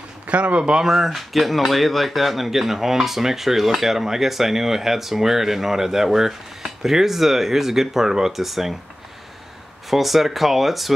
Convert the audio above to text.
Kind of a bummer getting the lathe like that and then getting it home, so make sure you look at them. I guess I knew it had some wear, I didn't know it had that wear. But here's the good part about this thing. Full set of collets.